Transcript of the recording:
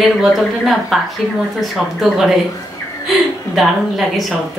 এর বোতলটা না পাখির মতো শব্দ করে, দারুণ লাগে শব্দ।